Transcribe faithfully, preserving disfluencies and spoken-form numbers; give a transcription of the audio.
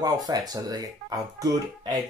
Well fed so that they have good egg.